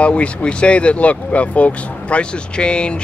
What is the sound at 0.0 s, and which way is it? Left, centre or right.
Speech, left.